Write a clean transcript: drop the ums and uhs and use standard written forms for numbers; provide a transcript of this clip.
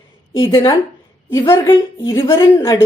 இதனால் இவர்கள் இருவரின் நடுவே.